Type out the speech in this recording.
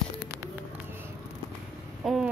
Oh.